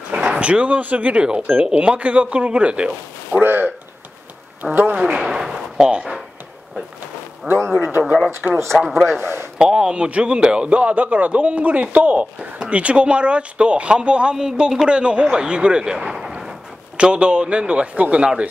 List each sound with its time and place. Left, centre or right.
0.1 s a sound: centre
0.4 s a man's voice: right
3.3 s a sound: right
4.6 s speech: centre
5.0 s a sound: centre
7.5 s a man's voice: centre
8.4 s a man's voice: centre
9.2 s speech: right
9.6 s a man's voice: centre
16.9 s a man's voice: right